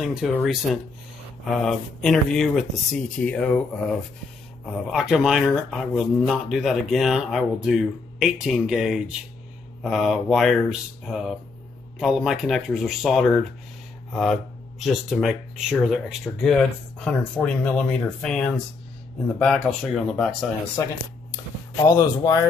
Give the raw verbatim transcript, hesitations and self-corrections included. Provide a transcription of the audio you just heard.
To a recent uh, interview with the C T O of, of Octominer. I will not do that again. I will do eighteen gauge uh, wires. Uh, all of my connectors are soldered uh, just to make sure they're extra good. one hundred forty millimeter fans in the back. I'll show you on the back side in a second. All those wires.